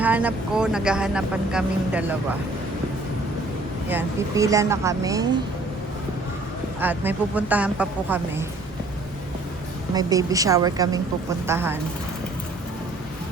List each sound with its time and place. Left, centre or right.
0.0 s speech: centre
3.8 s speech: centre
6.7 s speech: centre
9.9 s speech: centre